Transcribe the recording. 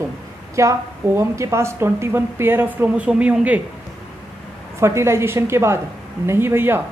क्या ओवम के पास 21 pair of chromosome ही होंगे फर्टिलाइजेशन के बाद? नहीं भैया।